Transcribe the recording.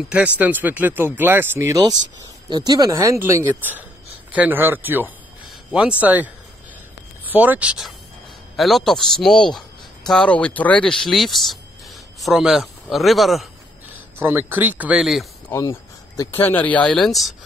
Intestines with little glass needles, and even handling it can hurt you. Once I foraged a lot of small taro with reddish leaves from a river, from a creek valley on the Canary Islands.